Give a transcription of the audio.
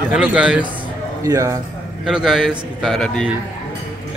Hello guys. Iya. Hello guys, kita ada di